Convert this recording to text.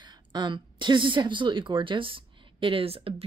This is absolutely gorgeous. It is a